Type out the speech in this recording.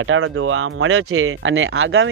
ઘટાડો જોવા મળ્યો છે અને આગામી.